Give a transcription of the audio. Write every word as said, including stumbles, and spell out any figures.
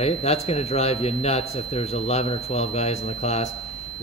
Right? That's gonna drive you nuts if there's eleven or twelve guys in the class.